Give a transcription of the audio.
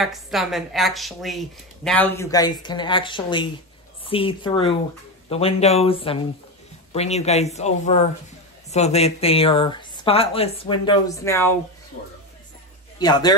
Them, and actually now you guys can actually see through the windows and bring you guys over so that they are spotless windows now. Sort of. Yeah,